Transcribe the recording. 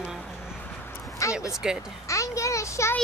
And it was good. I'm going to show